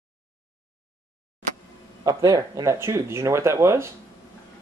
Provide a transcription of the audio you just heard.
Up there in that tube. Did you know what that was?